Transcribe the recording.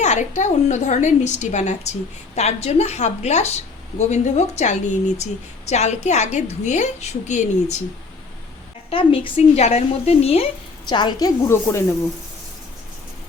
আরেকটা অন্য ধরনের মিষ্টি বানাচ্ছি, তার জন্য হাফ গ্লাস গোবিন্দভোগ চাল নিয়ে নিয়েছি। চালকে আগে ধুয়ে শুকিয়ে নিয়েছি। একটা মিক্সিং জারের মধ্যে নিয়ে চালকে গুঁড়ো করে নেব।